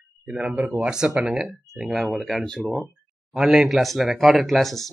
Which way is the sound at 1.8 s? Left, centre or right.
Centre.